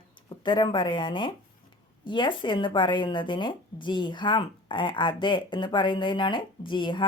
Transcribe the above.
ഉത്തരം പറയാൻ യെസ് എന്ന് പറയുന്നതിന് ജി ഹാം, അതെ എന്ന് പറയുന്നതിനാണ് ജി ഹാം.